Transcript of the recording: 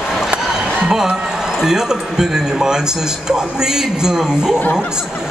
But the other bit in your mind says, go on, read them, go on.